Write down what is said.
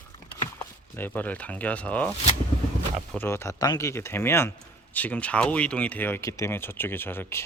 레버를 당겨서 앞으로 다 당기게 되면 지금 좌우 이동이 되어 있기 때문에 저쪽에 저렇게.